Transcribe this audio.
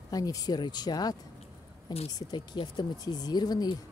Они все рычат, они все такие автоматизированные.